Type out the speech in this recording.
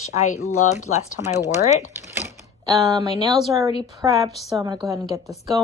I loved last time I wore it. My nails are already prepped, so I'm gonna go ahead and get this going.